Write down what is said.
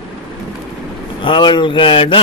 அவர்கள் தான்.